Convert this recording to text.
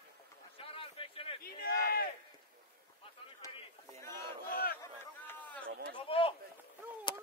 Așa, Ralf, excelent! Bine! Pasa lui Feri! Bine, Român.